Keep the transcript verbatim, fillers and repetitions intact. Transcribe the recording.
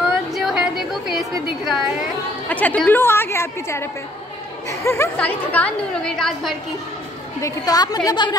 जो है देखो फेस पे दिख रहा है। अच्छा, तो ग्लो आ गया आपके चेहरे पे। सारी थकान दूर हो गई रात भर की। देखिए, तो आप मतलब अब।